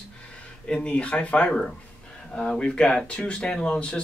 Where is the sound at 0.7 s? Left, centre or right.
Left.